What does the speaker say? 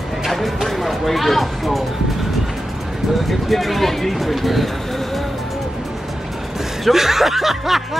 I didn't bring my waders, so it's getting a little deep in here.